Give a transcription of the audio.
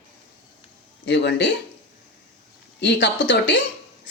ఇదిగోండి, ఈ కప్పుతోటి.